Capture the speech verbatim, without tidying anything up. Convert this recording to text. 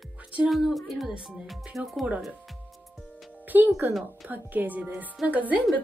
こちらの色ですね。ピュアコーラル。ピンクのパッケージです。なんか全部